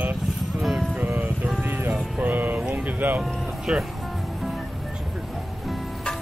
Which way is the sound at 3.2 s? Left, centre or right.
Centre.